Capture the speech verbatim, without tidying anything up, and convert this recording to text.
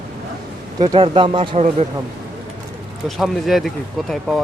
তো এটার দাম আঠারো দেড়হাম। তো সামনে যাই দেখি কোথায় পাওয়া।